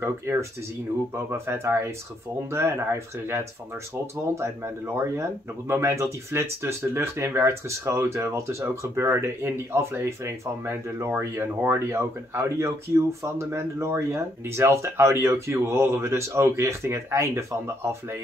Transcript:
Ook eerst te zien hoe Boba Fett haar heeft gevonden en haar heeft gered van haar schotwond uit Mandalorian. En op het moment dat die flits dus de lucht in werd geschoten, wat dus ook gebeurde in die aflevering van Mandalorian, hoorde je ook een audio cue van de Mandalorian. En diezelfde audio cue horen we dus ook richting het einde van de aflevering.